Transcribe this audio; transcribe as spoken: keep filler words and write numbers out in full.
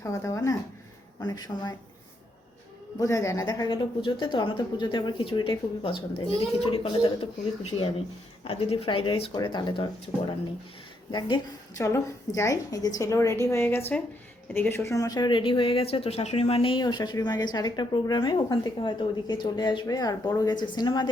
খাওয়া দাওয়া না অনেক সময় বোঝা যায় না। দেখা গেল পুজোতে তো আমার তো পুজোতে আবার খিচুড়িটাই খুবই পছন্দের, যদি খিচুড়ি করে তাহলে তো খুবই খুশি আমি, আর যদি ফ্রাইড রাইস করে তাহলে তো আর কিছু করার নেই। যাকগে চলো যাই। এই যে ছেলেও রেডি হয়ে গেছে, এদিকে শ্বশুরমশাইও রেডি হয়ে গেছে। তো শাশুড়ি মা নেই, ও শাশুড়ি মা গেছে আরেকটা প্রোগ্রামে, ওখান থেকে হয়তো ওদিকে চলে আসবে। আর বড় গেছে সিনেমা।